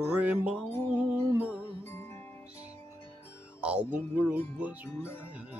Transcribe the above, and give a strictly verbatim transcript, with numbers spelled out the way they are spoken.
Moments, all the world was right.